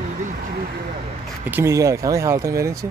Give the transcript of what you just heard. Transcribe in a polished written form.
Yili 2020. 2020. Qani, xalitini beringchi.